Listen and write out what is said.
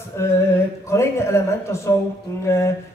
Kolejny element to są